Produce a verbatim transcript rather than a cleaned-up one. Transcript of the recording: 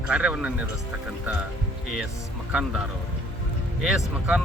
ಕಾರ್ಯವನ್ನು ನಿರ್ವಹಿಸ್ತಕ್ಕಂಥ A S ಮಕಾನ್ದಾರ್ ಅವರು. A S Makaan.